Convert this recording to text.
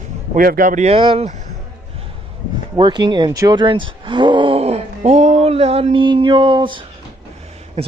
We have Gabriel working in children's. Hola, niños. And